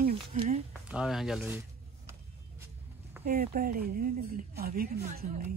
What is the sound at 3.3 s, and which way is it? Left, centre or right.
A woman's voice, right.